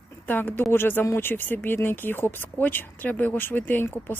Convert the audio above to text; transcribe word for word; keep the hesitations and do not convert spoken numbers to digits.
Так, дуже замучився бідненький хопскоч. Треба його швиденько.